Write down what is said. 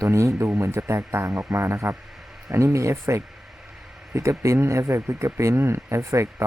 ตัวนี้ดูเหมือนจะแตกต่างออกมานะครับ อันนี้มี effect fingerprint effect fingerprint effect.